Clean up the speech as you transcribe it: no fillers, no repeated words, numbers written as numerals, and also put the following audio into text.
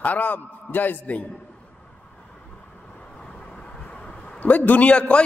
হারাম, জায়েজ নেই। ভাই দুনিয়া কয়।